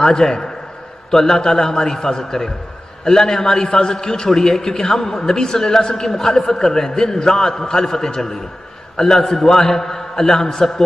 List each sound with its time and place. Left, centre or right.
0.0 s a man's voice: left